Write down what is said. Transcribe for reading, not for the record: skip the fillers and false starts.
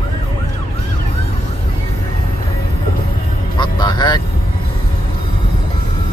What the heck?